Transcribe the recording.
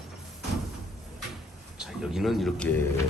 자, 여기는 이렇게.